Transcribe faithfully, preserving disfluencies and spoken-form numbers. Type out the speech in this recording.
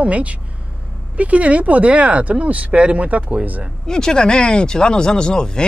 Realmente pequenininho por dentro, não espere muita coisa. E antigamente, lá nos anos noventa,